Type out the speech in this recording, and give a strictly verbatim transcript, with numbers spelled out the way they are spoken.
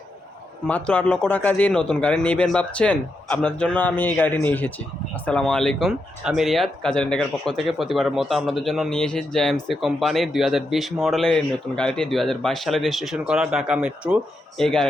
মাত্র আট লক্ষ টাকা দিয়ে নতুন গাড়ি নেবেন ভাবছেন? আপনার জন্য আমি এই গাড়িটি নিয়ে এসেছি। আসসালামু আলাইকুম, আমি রিয়াদ, কাজারিন টাকার পক্ষ থেকে প্রতিবারের মতো আপনাদের জন্য নিয়ে এসেছি জেএমসি কোম্পানির দুই হাজার বিশ মডেলের এই নতুন গাড়িটি, দুই হাজার বাইশ সালে রেজিস্ট্রেশন করা, ঢাকা মেট্রো। এই গাড়ি।